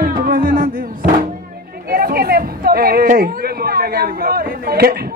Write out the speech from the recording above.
Quiero que me toque. Hey. ¿Qué?